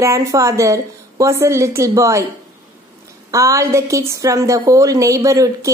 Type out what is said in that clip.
Grandfather was a little boy. All the kids from the whole neighborhood.